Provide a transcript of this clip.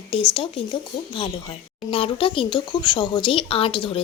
টেস্টটাও কিন্তু খুব ভালো হয়। নাড়ুটা কিন্তু খুব সহজেই আঁট ধরে।